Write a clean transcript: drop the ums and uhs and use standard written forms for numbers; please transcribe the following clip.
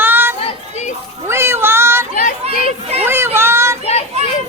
We want justice. We want justice.